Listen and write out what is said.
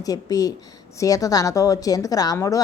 చెప్పి సీత తనతో వచ్చేందుకు రాముడు.